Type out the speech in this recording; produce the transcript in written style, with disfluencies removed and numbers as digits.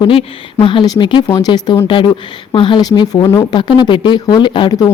మహాలక్ష్మికి ఫోన్ చేస్తూ ఉంటాడు. మహాలక్ష్మి ఫోను పక్కన పెట్టి హోలీ ఆడుతూ.